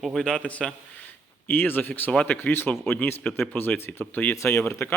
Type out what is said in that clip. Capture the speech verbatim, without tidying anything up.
Погойдатися і зафіксувати крісло в одній з п'яти позицій. Тобто є- це є вертикаль.